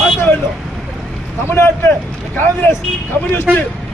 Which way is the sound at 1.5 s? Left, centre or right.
Left.